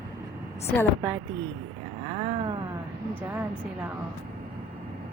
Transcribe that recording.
Salapati. Ah, andyan sila oh.